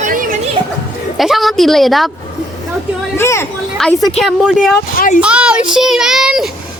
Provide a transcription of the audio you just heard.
แต่ช่างมันติดเลยครับ นี่ไอศ Cambodia ไอ Oh shit man.